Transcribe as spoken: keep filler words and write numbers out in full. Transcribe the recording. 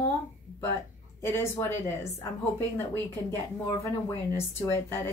But it is what it is. I'm hoping that we can get more of an awareness to it, that.